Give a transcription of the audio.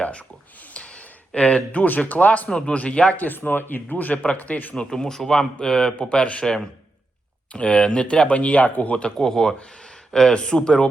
Дуже класно, дуже якісно і дуже практично, тому що вам, по-перше, не треба ніякого такого супер.